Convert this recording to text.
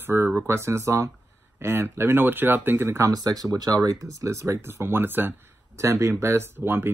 For requesting the song. And let me know what y'all think in the comment section, what y'all rate this. Let's rate this from 1 to 10. 10 being best, 1 being